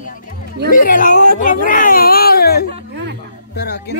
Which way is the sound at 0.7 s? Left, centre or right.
Left.